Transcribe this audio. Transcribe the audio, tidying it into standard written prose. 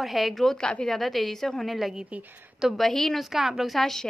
और hair growth काफ़ी ज़्यादा तेज़ी से होने लगी थी। तो वही नुस्खा आप लोग के साथ शेयर।